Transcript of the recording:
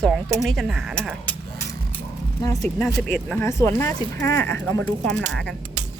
12ตรงนี้จะหนานะคะ หน้า10หน้า11นะคะ ส่วนหน้า15อ่ะเรามาดูความหนากัน